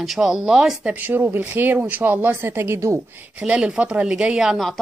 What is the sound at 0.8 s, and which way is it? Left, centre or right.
Speech, right.